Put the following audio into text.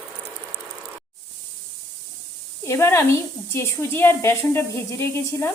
এবার আমি যে সুজি আর বেসনটা ভেজে রেখেছিলাম।